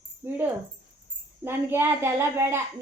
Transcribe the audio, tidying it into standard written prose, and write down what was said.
ಬಿಡು, ನನಗೆ ಅದೆಲ್ಲ ಬೇಡ.